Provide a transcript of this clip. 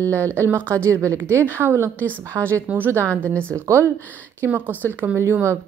المقادير بالكدا، نحاول نقيس بحاجات موجودة عند الناس الكل. كما قلت لكم اليوم.